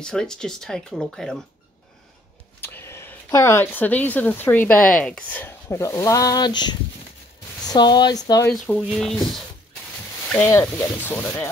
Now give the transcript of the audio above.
So let's just take a look at them. Alright, so these are the three bags. We've got large size, those we'll use. There, let me get it sorted out.